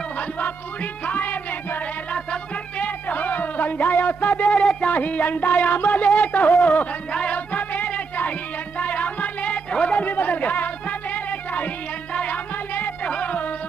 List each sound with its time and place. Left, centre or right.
1.0 s speech: left
2.8 s a sound: left
4.8 s speech: left
7.1 s music: left
10.0 s music: left